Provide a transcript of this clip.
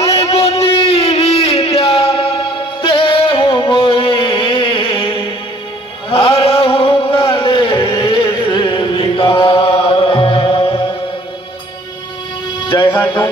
बुद्धि विद्या देहु मोहि, हरहु कलेस विकार। जय हनुमान।